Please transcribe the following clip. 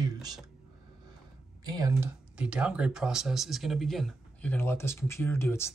Choose. And the downgrade process is going to begin. You're going to let this computer do its